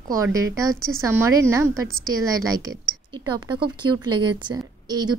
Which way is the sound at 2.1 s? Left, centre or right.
Right.